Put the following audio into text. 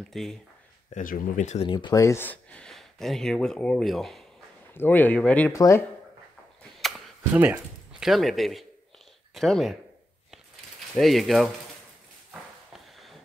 Empty as we're moving to the new place. And here with Oriole. Oriole, you ready to play? Come here. Come here, baby. Come here. There you go.